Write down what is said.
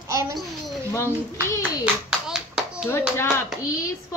Monkey. Good job. E is for